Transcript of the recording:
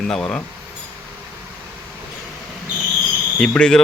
தான் வரும். இப்படி இருக்கிற.